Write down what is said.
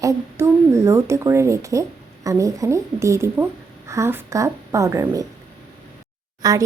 একদম লোতে করে রেখে আমি এখানে দিয়ে দিব half cup powder milk. আর।